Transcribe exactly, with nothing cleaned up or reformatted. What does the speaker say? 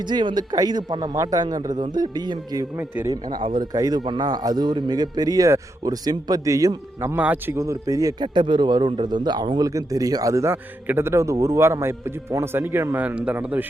விஜய் வந்து கைது பண்ண மாட்டாங்கன்றது வந்து டிஎம்கேவுக்குமே தெரியும். ஏன்னா அவர் கைது பண்ணால் அது ஒரு மிகப்பெரிய ஒரு சிம்பத்தியும் நம்ம ஆட்சிக்கு வந்து ஒரு பெரிய கெட்ட பேர் வரும்ன்றது வந்து அவங்களுக்கும் தெரியும். அதுதான் கிட்டத்தட்ட வந்து ஒரு வாரம் ஆகிப்போச்சு. போன சனிக்கிழமை இந்த நடந்த விஷயம்.